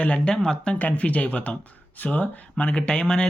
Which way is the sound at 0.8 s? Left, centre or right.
Left.